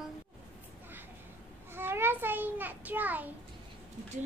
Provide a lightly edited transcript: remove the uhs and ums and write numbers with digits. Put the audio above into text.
Harap saya nak try.